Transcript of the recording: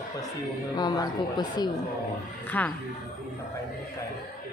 ปลาซิว อ๋อบ้านกกประซิว ค่ะ ไปไม่ไกล